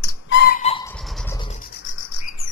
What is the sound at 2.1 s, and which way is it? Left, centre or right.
Bird, left.